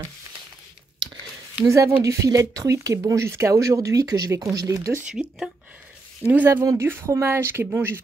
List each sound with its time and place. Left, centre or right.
1.7 s speech: right
5.2 s speech: centre
6.5 s speech: right